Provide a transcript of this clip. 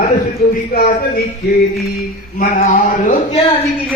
మనసుకు వికాసమిచ్చేది, మన ఆరోగ్యానికి.